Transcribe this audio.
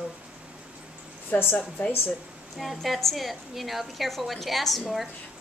Fess up and face it. That's it. You know, be careful what you ask for.